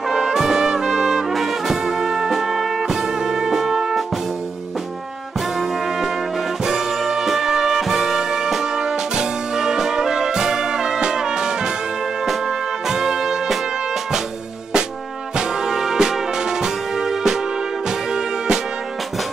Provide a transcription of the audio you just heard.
(no speech)